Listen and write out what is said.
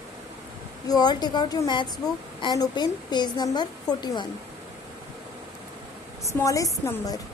You all take out your maths book and open page number 41. Smallest number.